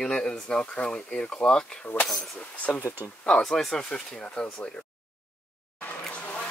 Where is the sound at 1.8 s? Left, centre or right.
Left.